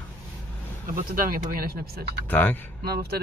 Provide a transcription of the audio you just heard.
No bo ty do mnie powinieneś napisać. Tak? No bo wtedy.